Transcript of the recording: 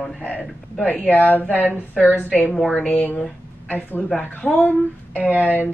Own head. But yeah, then Thursday morning, I flew back home and